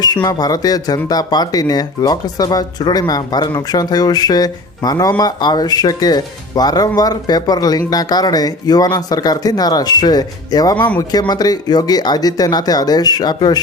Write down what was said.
દેશમાં ભારતીય જનતા પાર્ટીને લોકસભા ચૂંટણીમાં ભારે નુકસાન થયું છે. માનવામાં આવે છે કે વારંવાર પેપર લીકના કારણે યુવાનો સરકારથી નારાજ છે. એવામાં મુખ્યમંત્રી યોગી આદિત્યનાથે આદેશ આપ્યો.